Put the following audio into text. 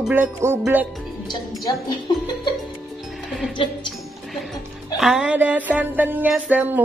Ublek-ublek. Jet-jet. Ada santannya semua.